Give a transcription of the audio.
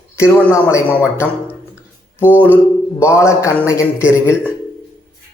திருவண்ணாமலை மாவட்டம் போளூர் பாலகண்ணையன் தெருவில்.